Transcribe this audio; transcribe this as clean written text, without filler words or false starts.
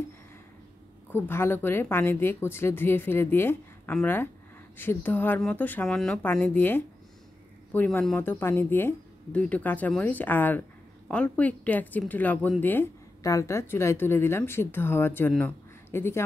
খুব ভালো করে পানি দিয়ে কচলে ধুয়ে ফেলে দিয়ে আমরা সিদ্ধ হওয়ার মতো সামান্য পানি দিয়ে, পরিমাণ মতো পানি দিয়ে দুইটো কাঁচামরিচ আর অল্প একটু এক চিমটি লবণ দিয়ে ডালটা চুলায় তুলে দিলাম সিদ্ধ হওয়ার জন্য। এদিকে।